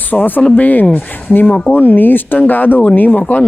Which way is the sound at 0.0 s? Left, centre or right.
Left.